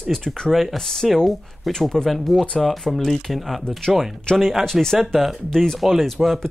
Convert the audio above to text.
Is to create a seal which will prevent water from leaking at the joint. Johnny actually said that these ollies were